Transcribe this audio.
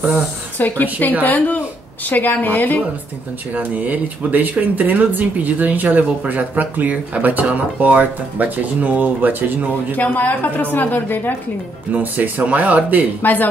Sua equipe tentando chegar nele. 4 anos tentando chegar nele. Tipo, desde que eu entrei no Desimpedidos, a gente já levou o projeto pra Clear. Aí batia lá na porta, batia de novo, batia de novo, de novo. Que é o maior patrocinador dele, é a Clear. Não sei se é o maior dele. Mas é o